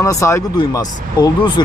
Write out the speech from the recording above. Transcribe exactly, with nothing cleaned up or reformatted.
Saygı duymaz olduğu sürece.